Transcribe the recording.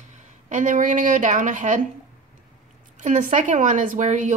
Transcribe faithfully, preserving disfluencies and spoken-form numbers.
And then we're gonna go down ahead. And the second one is where you'll